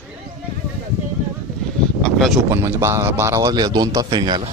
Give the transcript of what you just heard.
11:54 म्हणजे 12 वाजले, 2 तास यायला.